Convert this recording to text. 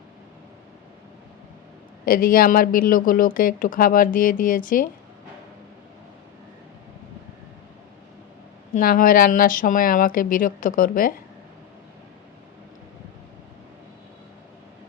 এদিকে আমার বিল্লুগুলোকে একটু খাবার দিয়ে দিয়েছি, না হয় রান্নার সময় আমাকে বিরক্ত করবে।